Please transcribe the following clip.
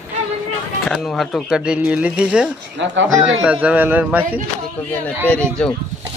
કાનું હાટું કડેલી લીધી છે અનંતા જ્વેલરમાંથી. દીકુબેને પહેરી જો.